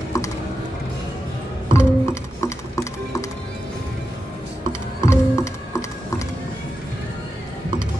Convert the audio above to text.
(no speech)